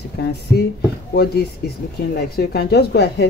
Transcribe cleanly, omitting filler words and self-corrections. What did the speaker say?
You can see what this is looking like. So you can just go ahead.